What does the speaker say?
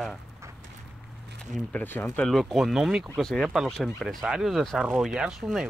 Impresionante lo económico que sería para los empresarios desarrollar su negocio.